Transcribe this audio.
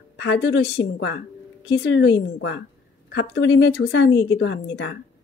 바드루심과 기슬루임과 갑도림의 조상이기도 합니다.